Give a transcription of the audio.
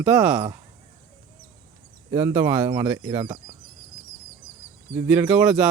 ఇదంతా మనదే. ఇదంతా దీని వెనక కూడా.